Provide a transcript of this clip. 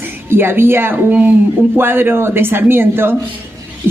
Y había un cuadro de Sarmiento.